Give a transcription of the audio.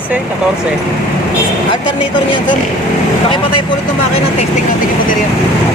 14. Alternator niyan, sir. Pakipatay po ulit ng makina, testing natin yung baterya.